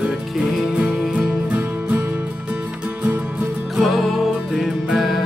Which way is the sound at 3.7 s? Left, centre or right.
Centre.